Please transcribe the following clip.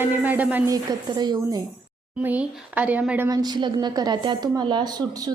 आणि मॅडमांनी एकत्र येऊ नये. तुम्ही आर्या मॅडमांशी लग्न करा, त्या तुम्हाला सूट.